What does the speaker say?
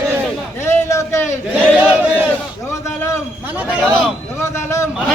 Jai Lokesh, Yuvagalam, Yuvagalam.